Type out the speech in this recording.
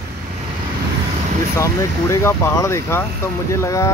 ये सामने कूड़े का पहाड़ देखा तो मुझे लगा।